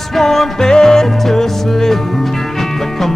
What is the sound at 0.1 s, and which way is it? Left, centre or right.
Music, centre.